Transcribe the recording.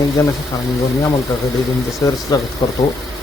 जनशेखर आणि मी अमोल काकडे तुमचं सहर्ष स्वागत करतो.